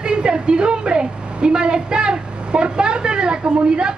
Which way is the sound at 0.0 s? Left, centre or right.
Right.